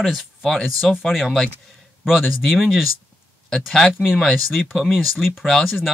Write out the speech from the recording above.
It's fun. It's so funny. I'm like, bro, this demon just attacked me in my sleep, put me in sleep paralysis. Now